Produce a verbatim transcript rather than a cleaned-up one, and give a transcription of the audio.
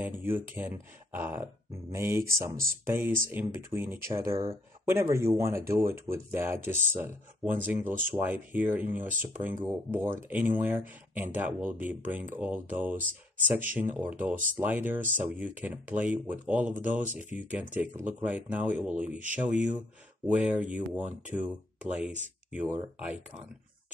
You can uh, make some space in between each other. Whenever you want to do it with that, just uh, one single swipe here in your springboard anywhere, and that will be bring all those section or those sliders, so you can play with all of those. If you can take a look right now, it will show you where you want to place your icon.